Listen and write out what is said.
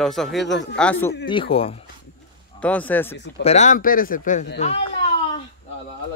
Los ojitos a su hijo. Entonces, esperan, espérese, espérese, espérese.